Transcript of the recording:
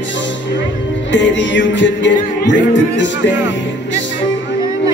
Daddy, you can get raped in the stands.